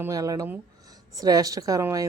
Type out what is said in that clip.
వెళ్ళడము శ్రేష్టకరమైన.